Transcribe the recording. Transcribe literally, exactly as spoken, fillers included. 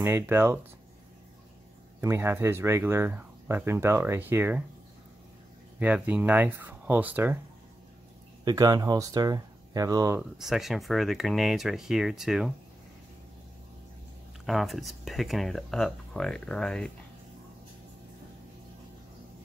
Grenade belt. Then we have his regular weapon belt right here. We have the knife holster, the gun holster. We have a little section for the grenades right here too. I don't know if it's picking it up quite right.